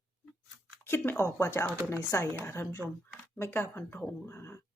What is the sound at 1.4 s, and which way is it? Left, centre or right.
Speech, left.